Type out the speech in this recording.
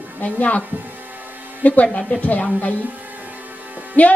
na inyaku nĩ kwenda ndeto ya Ngai. Nĩyo.